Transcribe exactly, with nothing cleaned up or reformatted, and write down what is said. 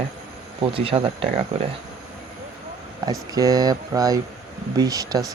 পঁচিশ হাজার টাকা করে। আজকে প্রায় বিশটা।